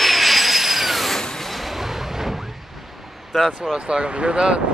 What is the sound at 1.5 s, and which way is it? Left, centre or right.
Artillery fire, centre.